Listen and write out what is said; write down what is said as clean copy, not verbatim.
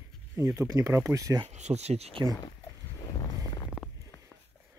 YouTube не пропусти, я в соцсети кину.